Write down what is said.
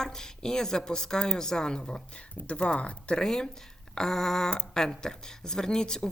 І запускаю заново. 2, 3, Enter. Зверніть